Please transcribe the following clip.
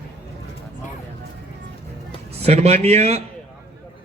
सन्माननीय.